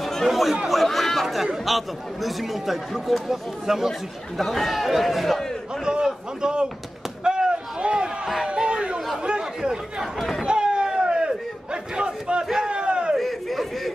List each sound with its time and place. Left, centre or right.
0.0 s chatter: centre
1.6 s speech: centre
4.4 s speech: centre
5.9 s a sound: centre
8.5 s chatter: right
9.2 s a sound: right
10.4 s crowd: right
12.5 s a sound: right
13.2 s chatter: centre